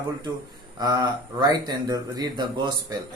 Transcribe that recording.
Able to write and read the gospel.